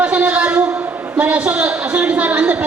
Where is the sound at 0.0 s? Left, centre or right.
Right.